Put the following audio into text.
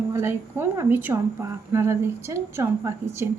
আলাইকুম, আমি চম্পা, আপনারা দেখছেন চম্পা কিচেন।